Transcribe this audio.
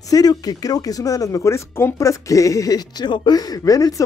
Serio que creo que es una de las mejores compras que he hecho. Vean el